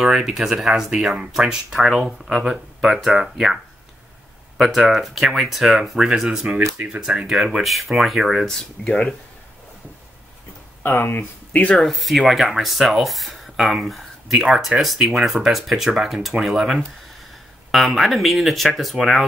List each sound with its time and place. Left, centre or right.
0.0 s speech: centre
4.6 s speech: centre
8.5 s speech: centre
10.8 s speech: left
11.7 s speech: centre